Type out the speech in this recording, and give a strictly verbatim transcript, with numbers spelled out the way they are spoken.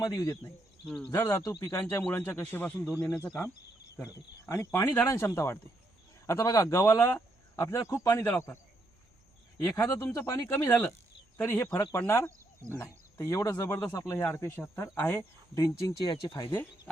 मध्ये येऊ देत नाही. जड धातू पिकांच्या मुळांच्या कशेपासून दूर नेण्याचं काम करते आणि पाणी धारण क्षमता वाढते. आता बघा, गव्हाला आपल्याला खूप पाणी द्यावं लागतात. एखादं तुमचं पाणी कमी झालं तरी हे फरक पडणार नाही. तर एवढं जबरदस्त आपलं हे R P S शहात्तर आहे. ड्रिंचिंगचे याचे फायदे.